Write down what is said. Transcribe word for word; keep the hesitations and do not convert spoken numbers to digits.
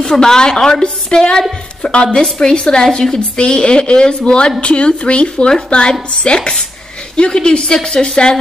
For my arm span, for, on this bracelet, as you can see, it is one, two, three, four, five, six. You can do six or seven.